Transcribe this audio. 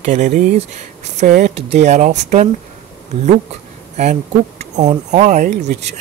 Calories, fat. They are often look and cooked on oil which